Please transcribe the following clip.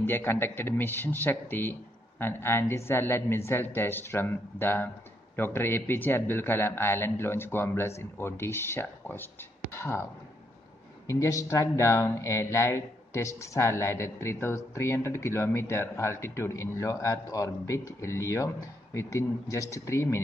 India conducted Mission Shakti, an anti-satellite missile test from the Dr. APJ Abdul Kalam Island Launch Complex in Odisha coast. How? India struck down a live test satellite at 3,300 km altitude in low Earth orbit (LEO) within just 3 minutes.